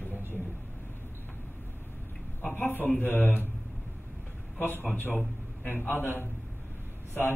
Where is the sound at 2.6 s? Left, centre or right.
Left.